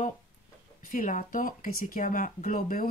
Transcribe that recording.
Filato che si chiama Globeum.